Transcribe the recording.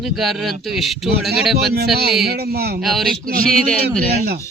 ಮೀನುಗಾರರಂತೂ ಎಷ್ಟು ಒಳಗಡೆ ಮನ್ಸಲ್ಲಿ ಅವ್ರಿಗೆ ಖುಷಿ ಇದೆ ಅಂದ್ರೆ.